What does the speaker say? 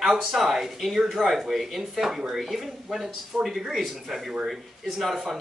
Outside in your driveway in February, even when it's 40 degrees in February, is not a fun